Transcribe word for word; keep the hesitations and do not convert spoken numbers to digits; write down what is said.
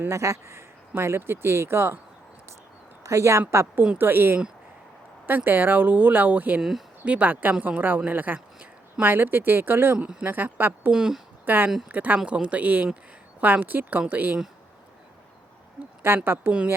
นะคะ My Love เจเจก็ พยายามปรับปรุงตัวเอง ตั้งแต่เรารู้เราเห็นวิบากกรรมของเราเนี่ยแหละค่ะ My Love เจเจก็เริ่มนะคะ ปรับปรุงการกระทำของตัวเอง ความคิดของตัวเอง การปรับปรุงเนี่ย